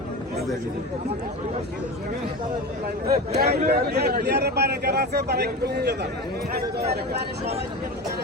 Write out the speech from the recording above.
প্লেয়ারের বাইরে যারা আছে তারা একটু।